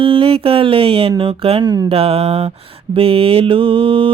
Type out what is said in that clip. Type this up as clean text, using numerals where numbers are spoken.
ಕಲೆಯನ್ನು ಕಂಡ. ಬೇಲೂರು.